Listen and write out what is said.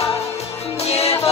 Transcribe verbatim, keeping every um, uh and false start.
Не.